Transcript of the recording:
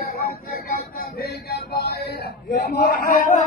تقدم في قبايله. يا مرحبا.